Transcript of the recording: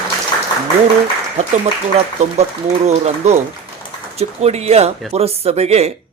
3 1993ರಂದು ಚಿಕ್ಕೋಡಿಯ ಪುರಸಭೆಗೆ.